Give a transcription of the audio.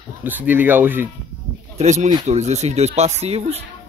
Decidi ligar hoje três monitores, esses dois passivos.